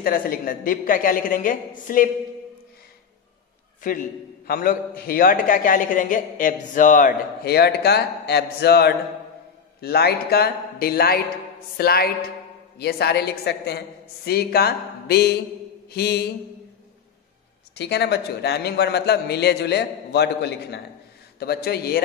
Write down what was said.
तरह से लिखना है। डिप का क्या लिख देंगे? स्लिप। फिर हम लोग हियर्ड का क्या लिख देंगे? एब्जर्ड। हियर्ड का एब्जर्ड, लाइट का डिलाइट, स्लाइट, ये सारे लिख सकते हैं। सी का बी, ही, ठीक है ना बच्चों। राइमिंग वर्ड मतलब मिले जुले वर्ड को लिखना है। तो बच्चों ये।